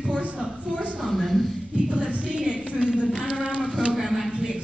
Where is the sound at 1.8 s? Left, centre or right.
Right.